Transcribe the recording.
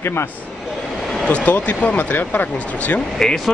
¿Qué más? Pues todo tipo de material para construcción. Eso.